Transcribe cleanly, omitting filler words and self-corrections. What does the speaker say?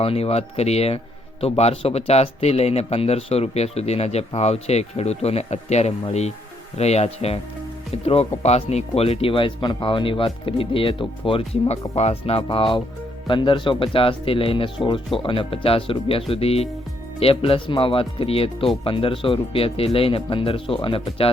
ભાવની વાત કરીએ તો 1250થી લઈને 1500 રૂપિયા સુધીના જે ભાવ છે ખેડૂતોને અત્યારે મળી રહ્યા છે. મિત્રો, કપાસની ક્વોલિટી વાઇઝ પણ ભાવની વાત કરી દઈએ તો 4જીમાં કપાસના ભાવ 1550થી લઈને 1650 રૂપિયા સુધી. એ પ્લસમાં વાત કરીએ તો 1500 રૂપિયાથી લઈને 1550.